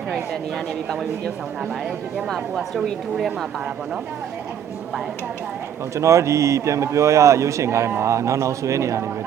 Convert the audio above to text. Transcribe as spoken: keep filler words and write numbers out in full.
Character နေရာနေပြီးပါဝင်ပြီးသရုပ်ဆောင်ထားပါတယ်ဒီထဲမှာကိုက story နှစ်ထဲမှာပါတာပေါ့နော်ပါတယ် ဟောကျွန်တော်တို့ဒီပြန်မပြောရရုပ်ရှင်ကားထဲမှာနောင်နောင်ဆွဲနေရနေပြီး။